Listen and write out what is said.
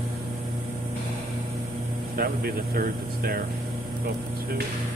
That would be the third that's there. Go up to 2.